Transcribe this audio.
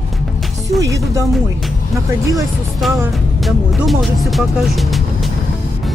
Все, еду домой. Находилась, устала, домой. Дома уже все покажу.